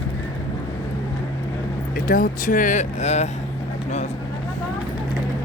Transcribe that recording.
এটা হচ্ছে আপনার।